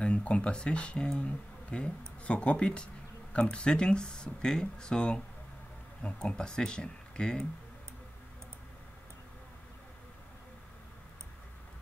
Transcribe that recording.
And compensation. Okay, so copy it, come to settings. Okay, so compensation. Okay.